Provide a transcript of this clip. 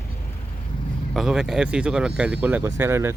ขอบคุณแฟนคลับ FC ทุกกำลังใจที่กดไลค์กดแชร์เลยเลย